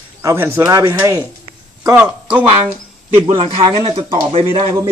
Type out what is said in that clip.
เอาแผ่นโซล่าไปให้ ก็วางติดบนหลังคางั้นเราจะต่อไปไม่ได้เพราะไม่